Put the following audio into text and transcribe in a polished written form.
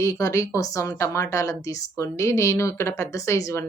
ఈ కర్రీ కోసం టమాటాలను తీసుకోండి. నేను ఇక్కడ పెద్ద సైజు.